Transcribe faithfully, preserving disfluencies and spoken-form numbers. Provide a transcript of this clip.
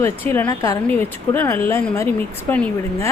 வச்சு இல்லைனா கரண்டி வச்சு கூட நல்லா இந்த மாதிரி மிக்ஸ் பண்ணி விடுங்க.